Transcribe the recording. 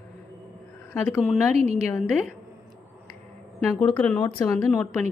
அதுக்கு முன்னாடி நீங்கள் வந்து நான் கொடுக்குற நோட்ஸை வந்து நோட் பண்ணி.